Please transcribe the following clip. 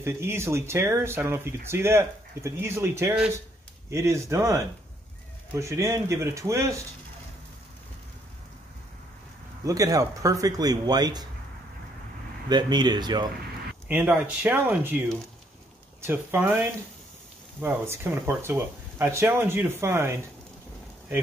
If it easily tears, I don't know if you can see that. If it easily tears, it is done. Push it in, give it a twist. Look at how perfectly white that meat is, y'all. And I challenge you to find, wow, it's coming apart so well. I challenge you to find a